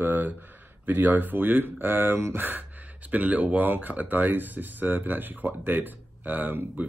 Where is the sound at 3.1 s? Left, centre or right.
Right.